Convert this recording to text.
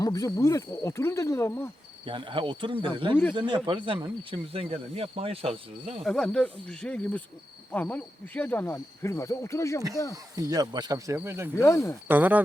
Ama bize buyur et, oturun dediler ama. Yani ha, oturun dediler. buyur Biz de ne yaparız, hemen içimizden geleni yapmaya çalışırız ama. Ben de şey gibi aman şeyden hani hürmete oturacağım da. Ya başka bir şey yapmayacaksın. Yani. Ömer abi.